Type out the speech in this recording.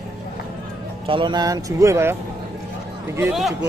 Calonan jumbo ya, Pak ya. Tinggi 70.